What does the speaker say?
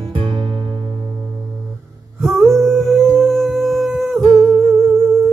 Ooh.